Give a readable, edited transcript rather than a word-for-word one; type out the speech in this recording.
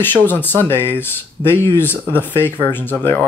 The shows on Sundays, they use the fake versions of their